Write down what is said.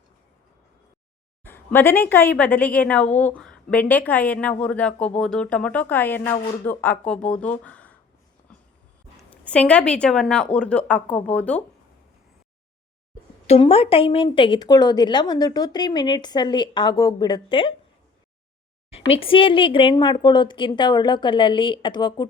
ಬದನೆಕಾಯಿ ಬದಲಿಗೆ ನಾವು ಬೆಂಡೆಕಾಯನ್ನು ಹುರಿದು ಹಾಕ್ಕೋಬೋದು, ಟೊಮೊಟೊ ಕಾಯನ್ನು ಹುರಿದು ಹಾಕ್ಕೋಬೋದು, ಶೇಂಗಾ ಬೀಜವನ್ನು ಹುರಿದು ಹಾಕ್ಕೋಬೋದು. ತುಂಬ ಟೈಮೇನು ತೆಗೆದುಕೊಳ್ಳೋದಿಲ್ಲ, ಒಂದು 2-3 ಮಿನಿಟ್ಸಲ್ಲಿ ಆಗೋಗ್ಬಿಡುತ್ತೆ. ಮಿಕ್ಸಿಯಲ್ಲಿ ಗ್ರೈಂಡ್ ಮಾಡ್ಕೊಳ್ಳೋದಕ್ಕಿಂತ ಒರಳೋಕಲ್ಲಲ್ಲಿ ಅಥವಾ.